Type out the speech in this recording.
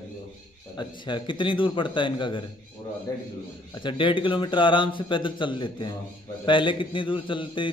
अच्छा, कितनी दूर पड़ता है इनका घर? 1.5 किलोमीटर। अच्छा, 1.5 किलोमीटर आराम से पैदल चल लेते हैं। पहले कितनी दूर चलते?